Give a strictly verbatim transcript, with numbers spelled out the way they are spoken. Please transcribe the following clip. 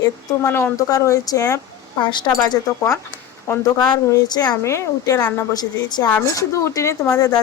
এত মানে অন্ধকার হয়েছে, পাঁচটা বাজে তখন অন্ধকার হয়েছে, আমি উঠে রান্না বসে দিয়েছি। আমি শুধু উঠিনি, তোমাদের দাদা।